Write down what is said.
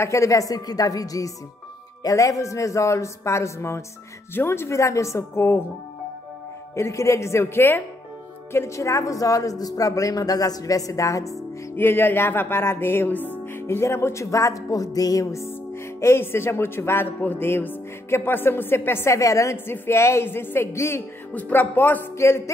Aquele versículo que Davi disse: eleva os meus olhos para os montes, de onde virá meu socorro? Ele queria dizer o quê? Que ele tirava os olhos dos problemas, das adversidades, e ele olhava para Deus. Ele era motivado por Deus. Ei, seja motivado por Deus, que possamos ser perseverantes e fiéis em seguir os propósitos que Ele tem.